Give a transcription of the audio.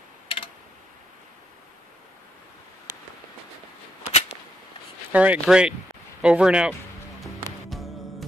Alright, great. Over and out.